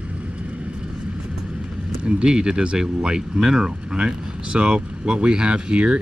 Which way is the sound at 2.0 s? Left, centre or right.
Right.